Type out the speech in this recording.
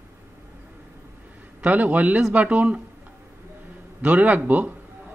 তাহলে wireless button ধরে রাখবো।